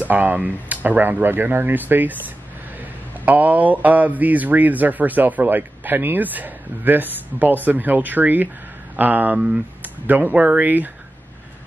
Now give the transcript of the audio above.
Around Ruggin, our new space. All of these wreaths are for sale for like pennies. This Balsam Hill tree, don't worry.